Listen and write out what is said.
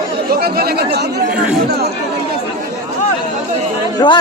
Rohan.